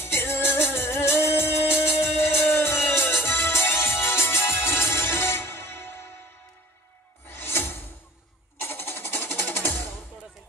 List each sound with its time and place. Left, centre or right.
0.0 s music: left
7.2 s music: left